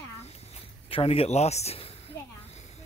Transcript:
Trying to get lost? Yeah.